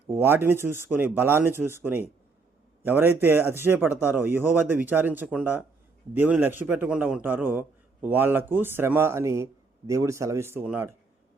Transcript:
వాటిని చూసుకొని, బలాన్ని చూసుకొని ఎవరైతే అతిశయపడతారో, యెహోవా వద్ద విచారించకుండా దేవుని లక్ష్య పెట్టకుండా ఉంటారో వాళ్లకు శ్రమ అని దేవుడు సెలవిస్తూ ఉన్నాడు.